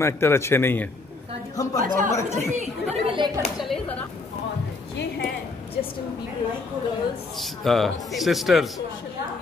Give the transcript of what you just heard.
Actor अच्छे नहीं है। हम परफॉर्मर अच्छे। उधर भी लेकर चले जरा। और ये हैं Justin Bieber girls sisters.